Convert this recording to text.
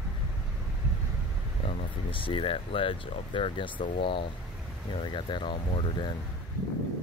I don't know if you can see that ledge up there against the wall. You know, they got that all mortared in.